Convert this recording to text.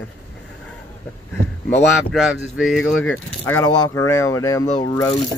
My wife drives this vehicle. Look here. I gotta walk around with damn little roses.